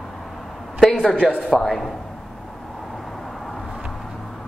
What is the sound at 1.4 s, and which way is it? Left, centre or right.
Speech, centre.